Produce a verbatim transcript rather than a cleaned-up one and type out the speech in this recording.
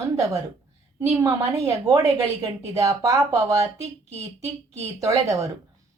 ನೊಂದವರು. ನಿಮ್ಮ ಮನೆಯ ಗೋಡೆಗಳಿಗಂಟಿದ ಪಾಪವ ತಿಕ್ಕಿ ತಿಕ್ಕಿ ತೊಳೆದವರು.